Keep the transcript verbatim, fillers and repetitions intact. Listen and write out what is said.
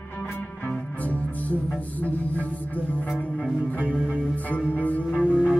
Teachers leave their kids alone.